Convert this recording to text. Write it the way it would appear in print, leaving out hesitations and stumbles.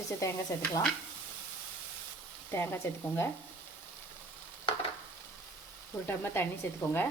தேங்காய் சேர்த்துக்கலாம். தேங்காய் சேர்த்துக்கோங்க. ஒரு டம்ளர் தண்ணி சேர்த்துக்கோங்க.